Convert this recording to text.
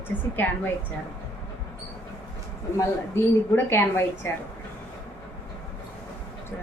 వచ్చేసి క్యాన్వా ఇచ్చారు. మళ్ళీ దీనికి కూడా క్యాన్వా ఇచ్చారు.